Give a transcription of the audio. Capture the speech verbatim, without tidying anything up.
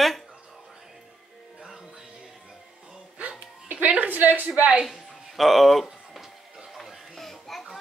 Ik weet nog iets leuks erbij. Uh oh.